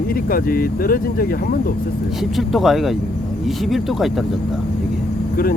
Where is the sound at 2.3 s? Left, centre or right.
Centre.